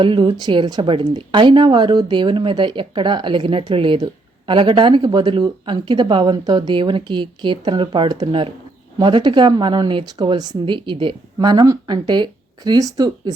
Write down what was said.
కళ్ళు చీల్చబడింది. అయినా వారు దేవుని మీద ఎక్కడా అలిగినట్లు లేదు. అలగడానికి బదులు అంకిత భావంతో దేవునికి కీర్తనలు పాడుతున్నారు. మొదటగా మనం నేర్చుకోవాల్సింది ఇదే. మనం అంటే క్రీస్తు.